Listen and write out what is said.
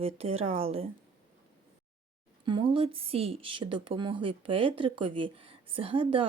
Витирали. Молодці, що допомогли Петрикові згадати.